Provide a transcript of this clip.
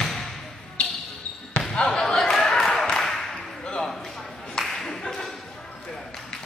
Out. Good on.